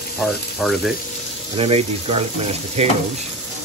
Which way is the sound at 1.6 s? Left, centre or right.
Right.